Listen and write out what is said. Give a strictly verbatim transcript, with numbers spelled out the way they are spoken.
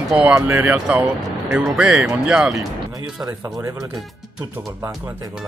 Un po' alle realtà europee, mondiali. Io sarei favorevole che tutto col bancomat e con la